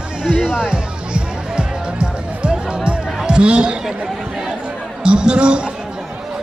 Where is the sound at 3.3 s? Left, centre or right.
Right.